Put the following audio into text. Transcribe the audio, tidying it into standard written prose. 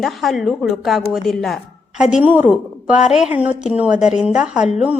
ಹಲ್ಲು ಹುಳುಕಾಗುವುದಿಲ್ಲ. 13. ಬಾರೆಹಣ್ಣು ತಿನ್ನುವುದರಿಂದ ಹಲ್ಲು.